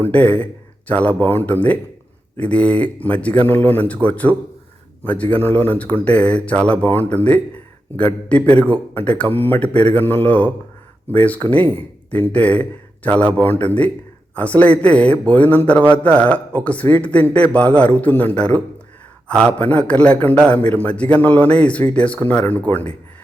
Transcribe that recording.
ఉంటే చాలా బాగుంటుంది. ఇది మజ్జిగన్నంలో నంచుకోవచ్చు. మజ్జిగన్నంలో నంచుకుంటే చాలా బాగుంటుంది. గట్టి పెరుగు అంటే కమ్మటి పెరుగన్నంలో వేసుకుని తింటే చాలా బాగుంటుంది. అసలైతే భోజనం తర్వాత ఒక స్వీట్ తింటే బాగా అరుగుతుందంటారు. ఆ పని అక్కర్లేకుండా మీరు మజ్జిగన్నంలోనే ఈ స్వీట్ వేసుకున్నారనుకోండి.